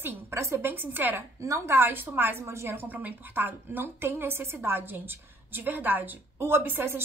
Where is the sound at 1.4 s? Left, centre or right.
Right.